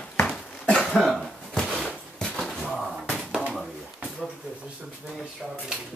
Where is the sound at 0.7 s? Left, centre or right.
Centre.